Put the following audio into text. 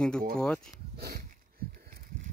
Do pote.